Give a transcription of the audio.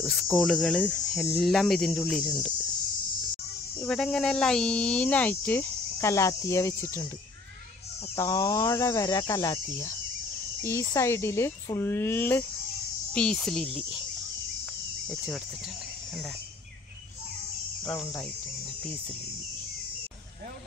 സ്കൂളുകൾ എല്ലാം ഇതിന്റെ ഉള്ളിലുണ്ട്. ഇവിടെ ഇങ്ങനെ ലൈനായിട്ട് കലാത്തിയ വെച്ചിട്ടുണ്ട്. താഴെ വരെ കലാത്തിയ. ഈ സൈഡിൽ full peace lily വെച്ച് കൊടുത്തിട്ടുണ്ട്. കണ്ടാ, റൗണ്ടായിട്ട് ഇങ്ങനെ പീസ് ലില്ലി.